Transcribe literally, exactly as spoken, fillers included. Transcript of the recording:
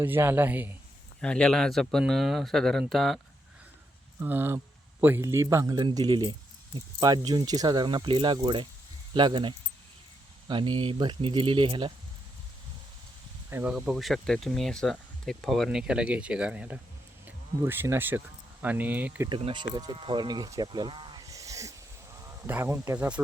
जे आलं आहे, आल्याला आज आपण अ, साधारणतः अ, पहिली भांगलण दिलेली आहे. एक पाच जूनची साधारण आपली लागवड आहे, लागण आहे आणि भरणी दिलेली आहे ह्याला. आणि बघा, बघू शकताय तुम्ही, असं एक फवारणी ह्याला घ्यायची आहे, कारण ह्याला बुरशीनाशक आणि कीटकनाशकाची एक फवारणी घ्यायची आपल्याला. दहा गुंठ्याचा.